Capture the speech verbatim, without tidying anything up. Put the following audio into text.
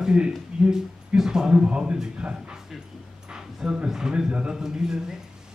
कि ये किस महानुभाव ने लिखा है। सर, मैं समय ज्यादा तो नहीं ले रहा?